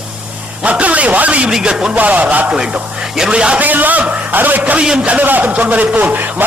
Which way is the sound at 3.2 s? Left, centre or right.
Centre.